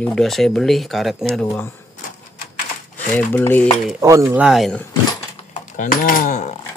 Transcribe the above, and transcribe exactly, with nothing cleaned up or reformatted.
Ini udah saya beli karetnya doang. Saya beli online karena.